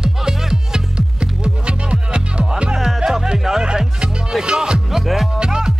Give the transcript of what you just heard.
Det var en takling der det trengs. Se.